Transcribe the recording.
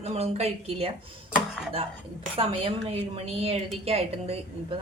നമ്മളൊന്നും കഴിക്കില്ല. ഇതാ ഇപ്പം സമയം 7 മണി 7:30 ആയിട്ടുണ്ട്. ഇനിയിപ്പോൾ.